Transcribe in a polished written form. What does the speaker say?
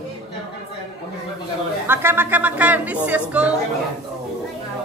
Makan, makan, makan. This is go.